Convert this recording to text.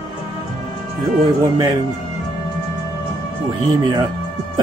There's only one man in Bohemia.